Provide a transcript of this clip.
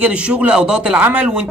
للشغل أو ضغط العمل وانت.